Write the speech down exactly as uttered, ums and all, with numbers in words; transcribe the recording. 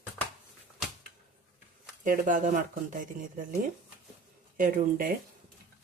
ಎರಡು ಭಾಗ ಮಾಡ್ಕೊತಾ ಇದ್ದೀನಿ ಇದರಲ್ಲಿ, ಎರಡು ಉಂಡೆ.